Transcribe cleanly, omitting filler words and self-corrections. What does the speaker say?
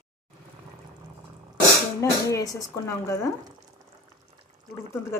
చూడండి, అన్నీ వేసేసుకున్నాం కదా, ఉడుకుతుంది కదా.